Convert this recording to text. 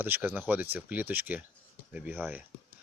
Маточка знаходиться в кліточці, вибігає.